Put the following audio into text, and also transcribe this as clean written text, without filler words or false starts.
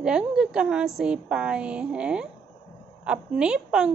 रंग कहाँ से पाए हैं? अपने पंख।